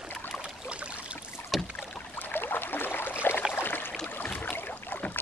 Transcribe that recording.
(no speech)